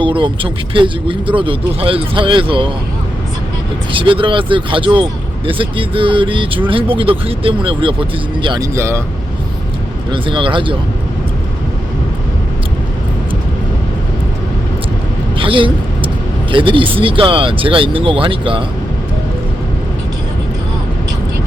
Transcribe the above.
엄청 피폐해지고 힘들어져도 사회에서 집에 들어갔을 때 가족, 내 새끼들이 주는 행복이 더 크기 때문에 우리가 버티지는 게 아닌가 이런 생각을 하죠. 하긴 걔들이 있으니까 제가 있는 거고 하니까. 2km 경기.